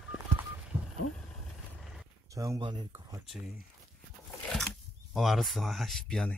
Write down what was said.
어? 저 양반이니까 봤지. 어, 알았어. 아씨, 미안해.